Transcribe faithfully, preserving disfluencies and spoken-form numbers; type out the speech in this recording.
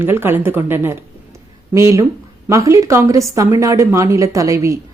கலந்து கொண்டனர். மேலும் மகளிர் காங்கிரஸ் தமிழ்நாடு மாநில தலைவி.